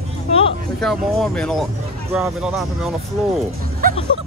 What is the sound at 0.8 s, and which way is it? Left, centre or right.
Speech, centre.